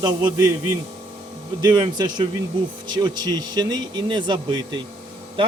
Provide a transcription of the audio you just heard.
Води, він дивимося, щоб він був очищений і не забитий. Так?